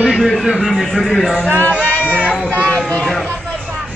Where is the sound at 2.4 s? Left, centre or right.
Left.